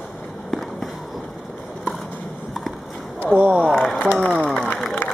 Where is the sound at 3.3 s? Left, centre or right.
Right.